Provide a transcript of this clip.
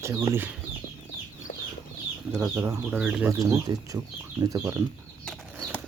বাচ্চাগুলি যারা যারা বর্ডারে ঢেলে দেবো। বাচ্চা নিতে ইচ্ছুক নিতে পারেন।